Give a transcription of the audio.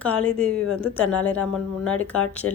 காளிதேவி வந்து தெனாலிராமன் முன்னாடி காட்சி.